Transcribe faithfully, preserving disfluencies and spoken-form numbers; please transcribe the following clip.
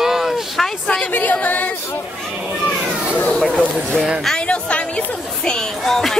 Hi, Simon. Take a video of us. My COVID man. I know, Simon, you sound the same. Oh my.